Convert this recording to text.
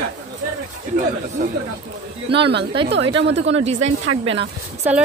Normal, তাই তো? এটার মধ্যে কোনো ডিজাইন থাকবে না। সালোয়ার।